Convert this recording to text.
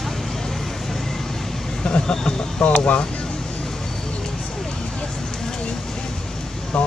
To quá. To.